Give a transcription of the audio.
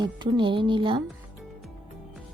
একটু নেড়ে নিলাম।